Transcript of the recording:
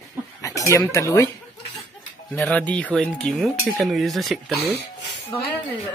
A thiam talui. Meradi khu en ki mu, ka nui za sek talui.